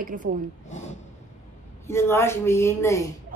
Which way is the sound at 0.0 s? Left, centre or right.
Right.